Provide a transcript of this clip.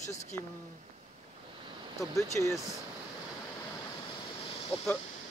Wszystkim to bycie jest.